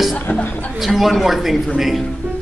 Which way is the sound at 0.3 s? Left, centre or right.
Left.